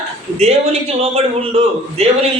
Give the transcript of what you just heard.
దేవునికి లోబడి ఉండు, దేవుని.